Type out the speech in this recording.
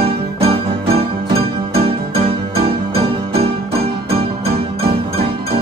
(no speech)